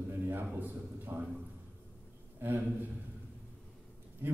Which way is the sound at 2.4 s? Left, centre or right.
Right.